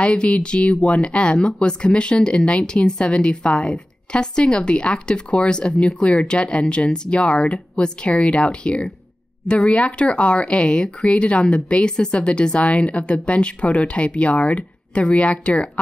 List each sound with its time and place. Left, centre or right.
0.0 s speech: left